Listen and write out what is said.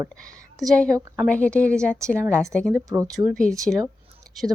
তো যাই হোক, আমরা হেঁটে হেঁটে যাচ্ছিলাম, রাস্তায় কিন্তু প্রচুর ভিড় ছিল। শুধু।